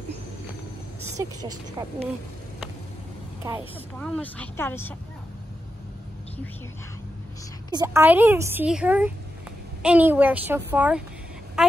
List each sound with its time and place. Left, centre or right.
1.1 s a woman's voice: centre
4.0 s speech: centre
7.7 s a woman's voice: centre